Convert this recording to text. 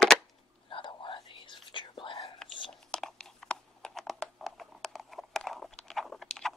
Another one of these Future Blends.